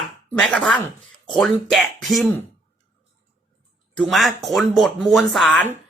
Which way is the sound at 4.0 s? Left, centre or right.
Centre.